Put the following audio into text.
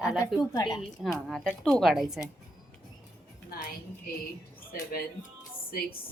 आला. आता two काढा. 50. हां, आता टू काढायचं आहे. 9, 8, 7, 6.